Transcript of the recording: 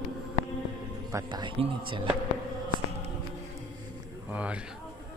पता ही नहीं चला। और।